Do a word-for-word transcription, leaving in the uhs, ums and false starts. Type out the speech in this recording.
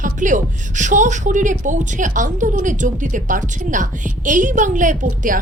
থাকলেও সশরীরে পৌঁছে আন্দোলনে যোগ দিতে পারছেন না এই বাংলায় পড়তে।